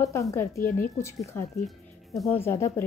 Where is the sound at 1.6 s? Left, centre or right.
Centre.